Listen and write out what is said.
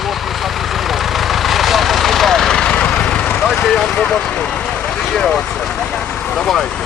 Дайте я вам поможу. Чи є оце? Давайте.